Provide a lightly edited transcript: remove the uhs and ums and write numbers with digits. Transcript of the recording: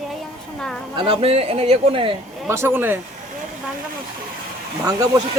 আর আপনি এনে ইয়ে কোনে, বাসা কোনে? ভাঙ্গা মসজিদ। ভাঙ্গা মসজিদ।